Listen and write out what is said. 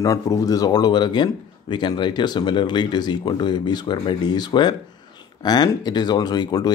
Not prove this all over again. We can write here similarly, it is equal to AB square by DE square, and it is also equal to